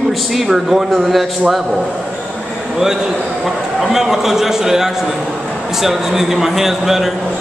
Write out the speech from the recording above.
Receiver going to the next level? Well, I met my coach yesterday, actually. He said I just need to get my hands better.